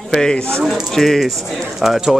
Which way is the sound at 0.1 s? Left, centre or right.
Centre.